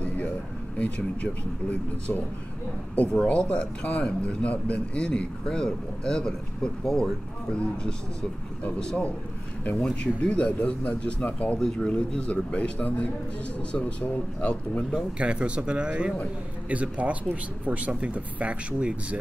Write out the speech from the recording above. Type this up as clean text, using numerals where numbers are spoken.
The ancient Egyptians believed in soul. Over all that time, there's not been any credible evidence put forward for the existence of a soul. And once you do that, doesn't that just knock all these religions that are based on the existence of a soul out the window? Can I throw something at you? Certainly. Is it possible for something to factually exist?